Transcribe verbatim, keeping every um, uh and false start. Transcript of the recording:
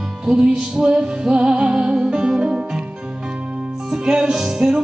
Tudo isto é fado. Se queres ser.